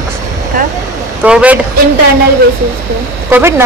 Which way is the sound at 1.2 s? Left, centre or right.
Centre.